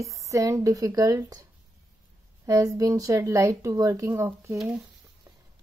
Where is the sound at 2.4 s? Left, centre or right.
Right.